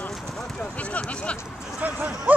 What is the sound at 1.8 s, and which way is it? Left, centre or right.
Speech, right.